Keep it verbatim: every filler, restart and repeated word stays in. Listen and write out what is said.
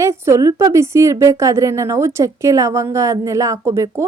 ಸ್ವಲ್ಪ ಬಿಸಿ ಇರಬೇಕಾದ್ರೆ ನಾವು ಚಕ್ಕೆ, ಲವಂಗ ಅದನ್ನೆಲ್ಲ ಹಾಕೋಬೇಕು.